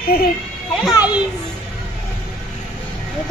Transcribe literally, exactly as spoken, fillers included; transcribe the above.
Hello guys.